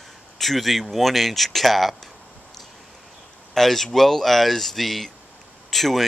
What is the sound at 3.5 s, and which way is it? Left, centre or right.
Speech, centre.